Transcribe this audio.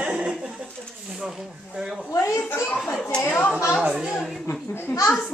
What do you think, Mateo? How's